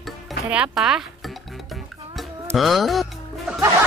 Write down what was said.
Cari apa? Huh?